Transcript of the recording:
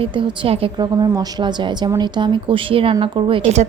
এতে হচ্ছে এক এক রকমের মশলা যায়, যেমন এটা আমি কষিয়ে রান্না করব, এটা।